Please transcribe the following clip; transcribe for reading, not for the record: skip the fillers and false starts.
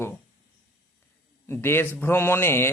দেশ ভ্রমণে।